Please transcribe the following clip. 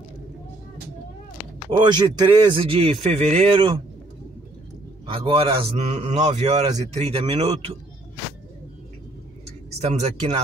Hoje, 13 de fevereiro, agora às 9 horas e 30 minutos, estamos aqui na